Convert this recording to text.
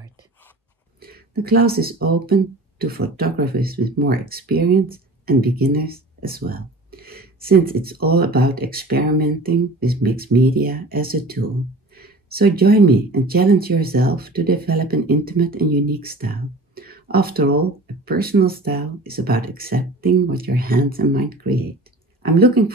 The class is open to photographers with more experience and beginners as well, since it's all about experimenting with mixed media as a tool. So join me and challenge yourself to develop an intimate and unique style. After all, a personal style is about accepting what your hands and mind create. I'm looking